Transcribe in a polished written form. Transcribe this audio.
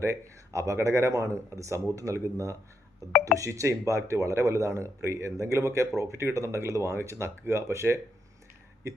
അപകടകരമാണ്. അത് സമൂഹത്തിന് നൽകുന്ന ദുഷിച്ച ഇമ്പാക്റ്റ് വളരെ വലുതാണ്. എന്തെങ്കിലുമൊക്കെ പ്രോഫിറ്റ് കിട്ടുന്നുണ്ടെങ്കിൽ അത് വാങ്ങിച്ച് നക്കുക. പക്ഷേ.